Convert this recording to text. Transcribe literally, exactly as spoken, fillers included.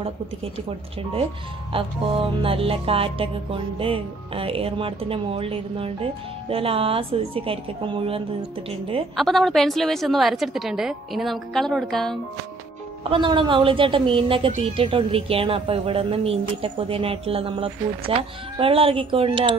കൂടെ കുത്തിക്കയറ്റി കൊടുത്തിട്ടുണ്ട്. അപ്പോൾ നല്ല കാറ്റൊക്കെ കൊണ്ട് ഏർമാടത്തിന്റെ മുകളിലിരുന്നുകൊണ്ട് ഇതുപോലെ ആസ്വദിച്ച് കരിക്കൊക്കെ മുഴുവൻ തീർത്തിട്ടുണ്ട്. അപ്പോൾ നമ്മൾ പെൻസിൽ ഉപയോഗിച്ച് ഒന്ന് വരച്ചെടുത്തിട്ടുണ്ട്. ഇനി നമുക്ക് കളർ കൊടുക്കാം. അപ്പോൾ നമ്മുടെ മൗളിച്ചേട്ടൻ മീനിനൊക്കെ തീറ്റിട്ടോണ്ടിരിക്കുകയാണ്. അപ്പോൾ ഇവിടെ നിന്ന് മീൻ തീറ്റ കൊതിയനായിട്ടുള്ള നമ്മളെ പൂച്ച വെള്ളം ഇറക്കിക്കൊണ്ട് അത്.